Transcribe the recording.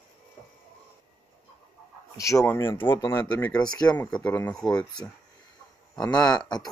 Еще момент. Вот она, эта микросхема, которая находится. Она